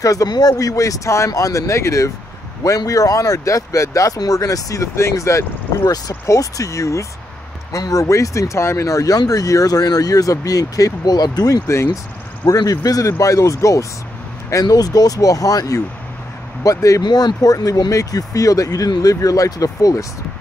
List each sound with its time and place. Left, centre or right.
0.0 s speech: left
11.6 s speech: left
12.4 s speech: left
14.5 s speech: left
17.0 s speech: left